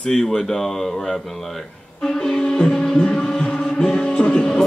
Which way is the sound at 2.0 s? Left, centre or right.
Centre.